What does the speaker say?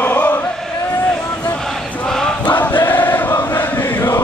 But they won't let me go.